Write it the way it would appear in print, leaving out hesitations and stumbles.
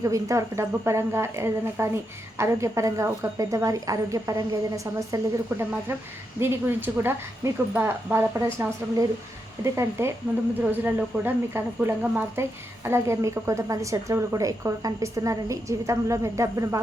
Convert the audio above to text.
ఇంతవరకు డబ్బు పరంగా ఏదైనా కానీ ఆరోగ్యపరంగా ఒక పెద్దవారి ఆరోగ్యపరంగా ఏదైనా సమస్యలు ఎదుర్కొంటే మాత్రం దీని గురించి కూడా మీకు బాధపడాల్సిన అవసరం లేదు. ఎందుకంటే ముందు ముందు రోజులలో కూడా మీకు అనుకూలంగా మారుతాయి. అలాగే మీకు కొంతమంది శత్రువులు కూడా ఎక్కువగా కనిపిస్తున్నారండి. జీవితంలో మీరు డబ్బును బాగా.